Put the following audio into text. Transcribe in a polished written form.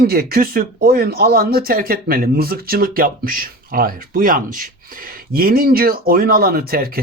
Küsüp oyun alanını terk etmeli. Mızıkçılık yapmış. Hayır, bu yanlış. Yenince oyun alanı terk.